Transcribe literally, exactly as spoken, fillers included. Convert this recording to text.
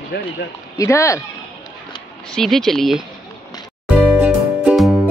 इधर इधर इधर सीधे चलिए।